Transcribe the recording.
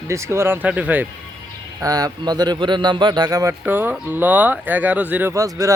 Discover 135, মাদারীপুরের number, Dhaka metro ল 1105।